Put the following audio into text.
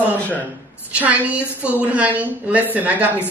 Chinese food, honey. Listen, I got me